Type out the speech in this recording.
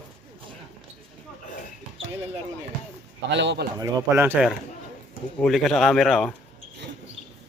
Pangilan laro niya? Pangalawa pa lang. Pangalawa pa lang, sir. Huli ka sa camera, oh.